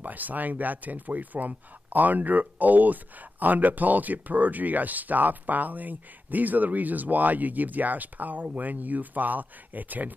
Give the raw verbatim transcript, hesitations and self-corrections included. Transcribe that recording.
By signing that ten forty form under oath, under penalty of perjury, you gotta stop filing. These are the reasons why you give the I R S power when you file a ten.